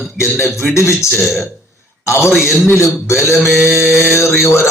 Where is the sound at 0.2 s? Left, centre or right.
Left.